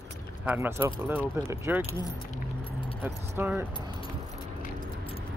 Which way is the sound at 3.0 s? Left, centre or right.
Centre.